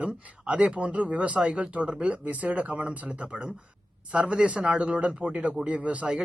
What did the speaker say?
அதேபோன்று விவசாயிகள் தொடர்பில் விசேட கவனம் செலுத்தப்படும். சர்வதேச நாடுகளுடன் போட்டியிடக்கூடிய விவசாயிகள்.